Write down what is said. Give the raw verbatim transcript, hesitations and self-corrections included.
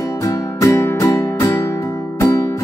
(no speech)